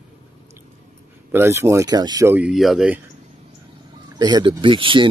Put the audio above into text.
But I just want to kind of show you, yeah, they had the big shindig.